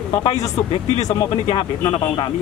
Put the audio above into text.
तपाईँ जस्तो व्यक्तिलेसम्म पनि त्यहाँ भेट्न नपाउँदा हामी।